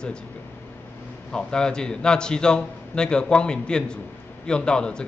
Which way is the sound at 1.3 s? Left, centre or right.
Centre.